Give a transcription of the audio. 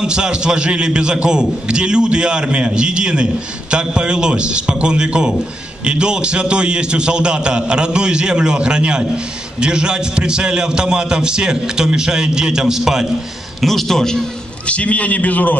Царство жили без оков, где люди и армия едины, так повелось спокон веков. И долг святой есть у солдата родную землю охранять, держать в прицеле автоматом всех, кто мешает детям спать. Ну что ж, в семье не без урода.